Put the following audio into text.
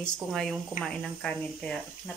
Miss ko nga yung kumain ng kanin kaya.